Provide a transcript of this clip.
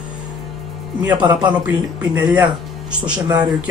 Μία παραπάνω πινελιά στο σενάριο και